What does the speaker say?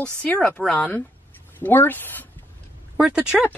Syrup run worth the trip.